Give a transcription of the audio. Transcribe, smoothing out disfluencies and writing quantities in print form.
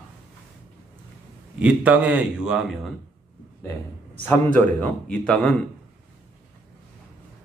이 땅에 유하면, 네, 3절에요. 이 땅은